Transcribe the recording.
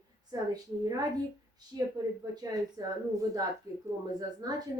Селищній раді ще передбачаються, ну, видатки, кроме зазначених.